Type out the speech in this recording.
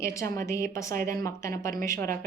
याच्यामध्ये हे पसायदान मागताना परमेश्वराकडे.